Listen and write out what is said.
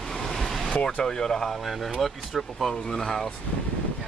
Poor Toyota Highlander. Lucky stripper poles in the house.